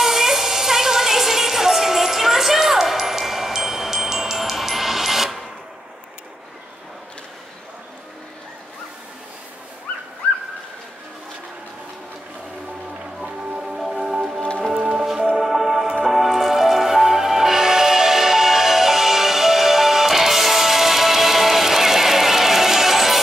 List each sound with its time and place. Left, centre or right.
0.0 s music: centre
13.6 s music: centre